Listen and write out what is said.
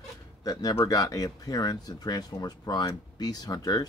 that never got an appearance in Transformers Prime Beast Hunters.